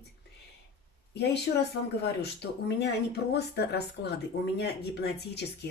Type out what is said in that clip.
Я еще раз вам говорю, что у меня не просто расклады, у меня гипнотические.